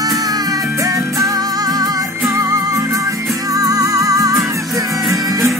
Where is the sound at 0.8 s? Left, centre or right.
Right.